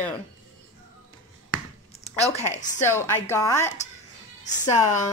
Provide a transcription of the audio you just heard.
Okay, so I got some